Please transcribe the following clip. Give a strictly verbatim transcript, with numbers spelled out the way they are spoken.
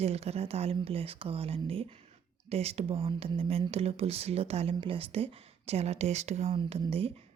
జీలకర్ర తాలింపులు వేసుకోవాలండి. టేస్ట్ బాగుంటుంది. మెంతులు పులుసుల్లో తాలింపులు వేస్తే చాలా టేస్ట్గా ఉంటుంది.